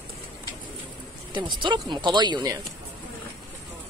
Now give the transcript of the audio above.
でもストラップも可愛いよね。